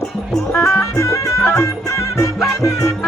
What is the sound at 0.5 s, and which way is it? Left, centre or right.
Music, left.